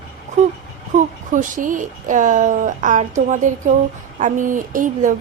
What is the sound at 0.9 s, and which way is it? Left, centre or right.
A woman's voice, right.